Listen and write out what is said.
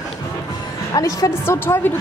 Und ich finde es so toll, wie du